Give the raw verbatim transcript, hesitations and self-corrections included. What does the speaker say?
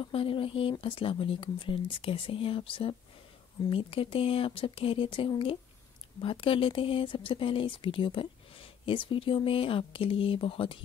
रहीम। अस्सलाम वालेकुम फ्रेंड्स, कैसे हैं आप सब? उम्मीद करते हैं आप सब खैरियत से होंगे। बात कर लेते हैं सबसे पहले इस वीडियो पर। इस वीडियो में आपके लिए बहुत ही।